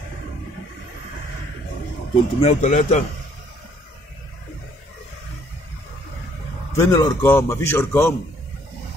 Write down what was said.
303. فين الأرقام؟ مفيش أرقام.